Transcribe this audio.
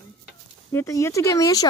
You have to get me a shovel.